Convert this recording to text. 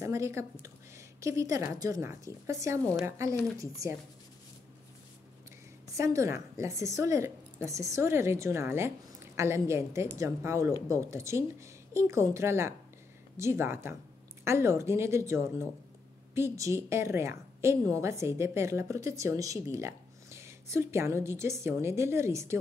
Maria Caputo, che vi terrà aggiornati. Passiamo ora alle notizie. San Donà, l'assessore regionale all'ambiente Giampaolo Bottacin incontra la Givata all'ordine del giorno PGRA e nuova sede per la protezione civile sul piano di gestione del rischio.